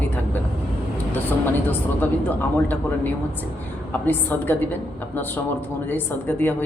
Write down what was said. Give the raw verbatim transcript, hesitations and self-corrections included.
থাকবে না। তো সম্মানিত শ্রোতাবিন্দু, আমলটা করার নিয়ম হচ্ছে আপনি সদকা দিবেন, আপনার সামর্থ্য অনুযায়ী সদকা দেওয়া হয়ে।